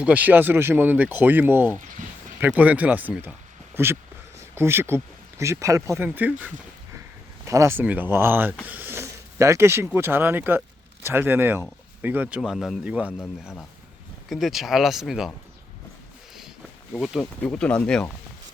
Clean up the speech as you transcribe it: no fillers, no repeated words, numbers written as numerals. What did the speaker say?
누가 씨앗으로 심었는데 거의 뭐 100% 났습니다. 90, 99, 98%다 났습니다. 와, 얇게 심고 자라니까 잘 되네요. 이건 좀 안 났, 이거 안 났네 하나. 근데 잘 났습니다. 요것도 났네요.